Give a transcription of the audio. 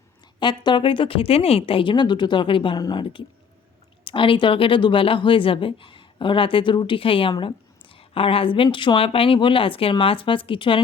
এক তরকারি তো খেতে নেই, তাই জন্য দুটো তরকারি বানানো আর কি। আর এই তরকারিটা দুবেলা হয়ে যাবে, রাতে তো রুটি খাই আমরা। আর হাজব্যান্ড সময় পায়নি বলে আজকে আর মাছ ফাছ কিছু আনেনি।